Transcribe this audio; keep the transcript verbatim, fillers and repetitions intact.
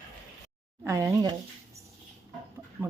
Ayan guys.